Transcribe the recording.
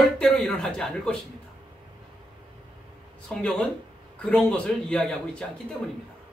절대로 일어나지 않을 것입니다. 성경은 그런 것을 이야기하고 있지 않기 때문입니다.